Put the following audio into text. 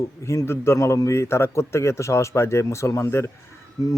হিন্দু ধর্মাবলম্বী তারা কোত্থেকে এত সাহস পায় যে মুসলমানদের?